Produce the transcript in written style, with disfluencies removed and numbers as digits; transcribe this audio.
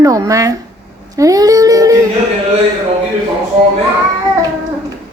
นมมา เร็วเร็วเร็วเร็ว กินเยอะจังเลยขนมกินไปสองซองแล้ว